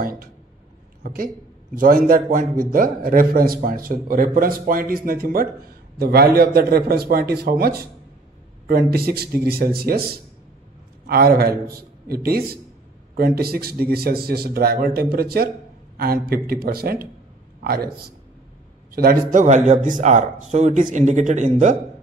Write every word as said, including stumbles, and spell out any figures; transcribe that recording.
Point. Okay, join that point with the reference point. So reference point is nothing but the value of that reference point is how much? twenty-six degrees Celsius R values. It is twenty-six degrees Celsius dry bulb temperature and fifty percent R S. So that is the value of this R. So it is indicated in the